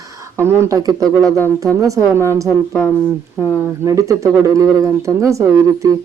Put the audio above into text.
Amount ಹಾಕಿ ತಗೊಳ್ಳೋದು ಅಂತಂದು. So ನಾನು ಸ್ವಲ್ಪ ನಡೀತೆ ತಗೋ ಡೆಲಿವರಿಗೆ ಅಂತಂದು. ಸೊ ಈ ರೀತಿ.